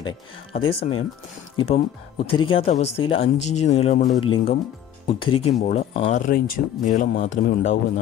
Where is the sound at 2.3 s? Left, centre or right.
Centre.